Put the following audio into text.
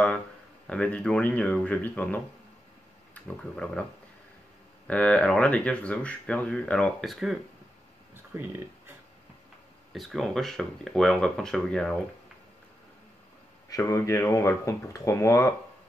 À mettre des vidéos en ligne où j'habite maintenant. Donc voilà. Alors là, les gars, je vous avoue, je suis perdu. Alors, est-ce que en vrai, Chavo Guerrero? Ouais, on va prendre Chavo Guerrero. Chavo Guerrero, on va le prendre pour 3 mois.